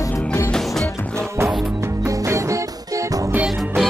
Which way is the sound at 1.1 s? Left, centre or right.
Right.